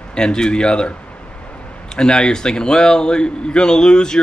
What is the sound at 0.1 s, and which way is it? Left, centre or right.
Speech, centre.